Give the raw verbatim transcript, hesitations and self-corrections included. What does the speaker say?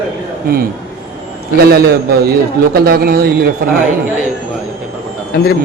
ಹ್ಞೂ ಈಗ ಅಲ್ಲಿ ಅಲ್ಲಿ ಲೋಕಲ್ ದವಾಖಾನೆ ಹೋದ್ರೆ ಇಲ್ಲಿ ರೆಫರ್ ಮಾಡಿ. ಇಲ್ಲೇ ಪೇಪರ್ ಕೊಟ್ಟಾರ. ಅಂದ್ರೆ.